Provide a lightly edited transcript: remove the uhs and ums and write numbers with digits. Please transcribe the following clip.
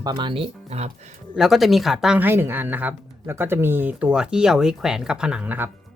ประมาณนี้นะครับ แล้วก็จะมีขาตั้งให้ 1 อันนะครับ แล้วก็จะมีตัวที่เอาไว้แขวนกับผนังนะครับ